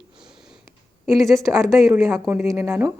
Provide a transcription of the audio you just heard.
ಇಲ್ಲಿ ಜಸ್ಟ್ ಅರ್ಧ ಈರುಳ್ಳಿ ಹಾಕ್ಕೊಂಡಿದ್ದೀನಿ ನಾನು.